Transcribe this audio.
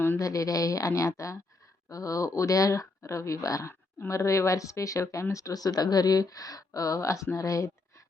झालेले आहे आणि आता उद्या रविवार, मग रविवार स्पेशल काय, मिस्टरसुद्धा घरी असणार आहेत.